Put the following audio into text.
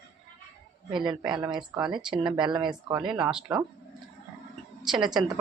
వెల్లుల్లిపాయ అల్లం వేసుకోవాలి, చిన్న బెల్లం వేసుకోవాలి. లాస్ట్లో చిన్న చింతపండు.